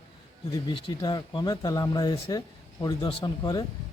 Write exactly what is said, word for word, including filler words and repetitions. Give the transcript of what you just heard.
যদি বৃষ্টিটা কমে, তাহলে আমরা এসে পরিদর্শন করে।